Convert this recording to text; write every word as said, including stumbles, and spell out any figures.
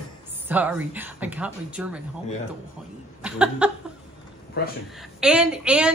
Sorry, I got my German helmet Yeah. though, honey. Prussian. And, and.